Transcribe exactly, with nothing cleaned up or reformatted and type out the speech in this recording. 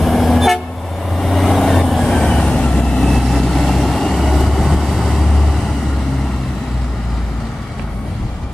(no speech)